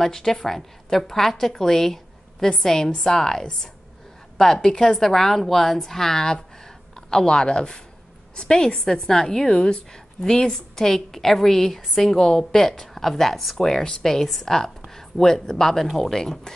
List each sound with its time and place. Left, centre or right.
0.0 s a woman's voice: centre
13.6 s a woman's voice: centre